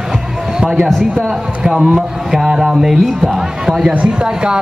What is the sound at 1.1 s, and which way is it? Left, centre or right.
A man's voice, centre.